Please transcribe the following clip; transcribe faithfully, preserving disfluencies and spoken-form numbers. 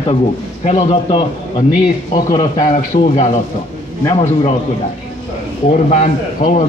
Tagok feladata a nép akaratának szolgálata, nem az uralkodás. Orbán.